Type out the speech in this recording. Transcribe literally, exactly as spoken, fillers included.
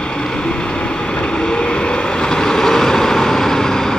(no speech)